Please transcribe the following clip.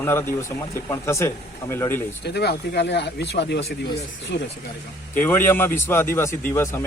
આવનારા દિવસોમાં જે પણ થશે અમે લડી લઈશું. ચૈતરભાઈ, આવતીકાલે વિશ્વ આદિવાસી દિવસ, શું રહેશે કાર્યક્રમ? કેવડિયામાં વિશ્વ આદિવાસી દિવસ અમે.